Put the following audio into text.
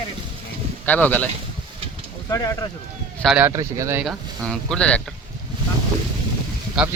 काय भाव गेलाय? 1850 रुपये. 1850 गेला आहे का? कुठचा ट्रॅक्टर? कापशी.